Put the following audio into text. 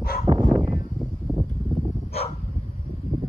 Yeah.